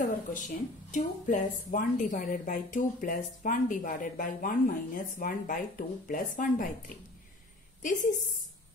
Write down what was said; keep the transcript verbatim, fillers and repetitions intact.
Our question two plus one divided by two plus one divided by one minus one by two plus one by three. This is